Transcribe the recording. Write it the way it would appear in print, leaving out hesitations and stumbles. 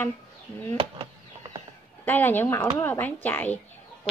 Đây là những mẫu rất là bán chạy.